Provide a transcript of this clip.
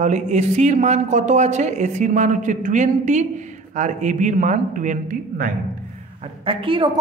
তাহলে এসির মান কত আছে? এসির মান হচ্ছে 20 আর এবির মান 29। আর একই রকম।